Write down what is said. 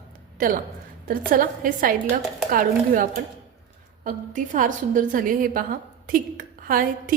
त्याला. तर चला, हे साईडला काढून घेऊया आपण. अगदी फार सुंदर झाली हे पहा. थिक हा आहे. थिक.